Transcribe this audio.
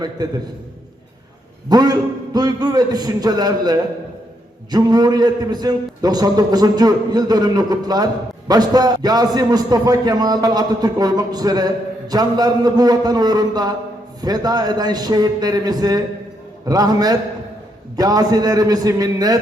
Mektedir. Bu duygu ve düşüncelerle Cumhuriyetimizin 99. Yıl dönümünü kutlar. Başta Gazi Mustafa Kemal Atatürk olmak üzere canlarını bu vatan uğrunda feda eden şehitlerimizi rahmet, gazilerimizi minnet.